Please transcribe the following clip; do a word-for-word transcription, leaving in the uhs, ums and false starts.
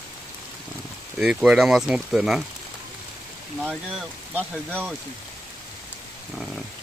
এই কয়টা মাছ মরতে না? না, আগে বাসায় দেওয়া হয়েছে।